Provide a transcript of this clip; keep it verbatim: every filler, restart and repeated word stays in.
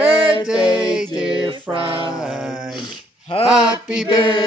Birthday, dear Frank. Happy birthday.